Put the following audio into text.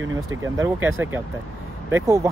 University के अंदर, वो कैसे क्या होता है। देखो।